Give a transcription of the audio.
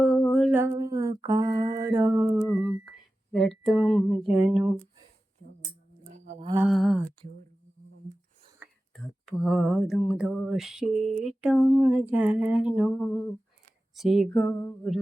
মণ্ডলাকারং ব্যক্তং যেন চরাচরম তৎপদং দর্শিতং যেন শ্রীগৌর।